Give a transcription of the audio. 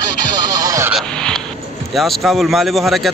Yaxshi qabul, Malibu harakat.